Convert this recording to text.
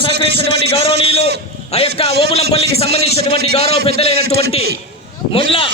సహకరించినటువంటి గౌరవనీయులు ఆ యొక్క ఓబులంపల్లికి సంబంధించినటువంటి గౌరవ పెద్దలైనటువంటి ముల్లా